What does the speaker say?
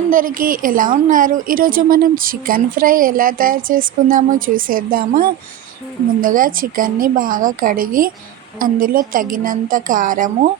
అందరికీ ఎలా ఉన్నారు? ఈరోజు మనం చికెన్ ఫ్రై ఎలా తయారు చేసుకుందామో చూసేద్దామా. ముందుగా చికెన్ని బాగా కడిగి అందులో తగినంత కారము.